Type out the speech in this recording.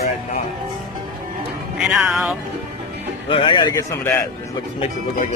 At Knott's. I know. Look, I gotta get some of that. This makes it look like.